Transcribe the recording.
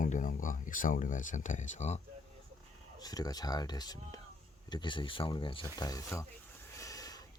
되는 거 익산오리가리센터에서 수리가 잘 됐습니다. 이렇게 해서 익산오리가리센터에서.